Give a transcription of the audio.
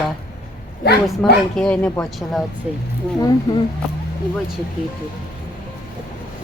І ось маленький, я й не бачила оцей. І бач, який тут.